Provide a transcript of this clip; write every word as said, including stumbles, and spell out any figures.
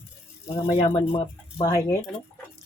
Mga mayaman mga bahay ngayon, ano?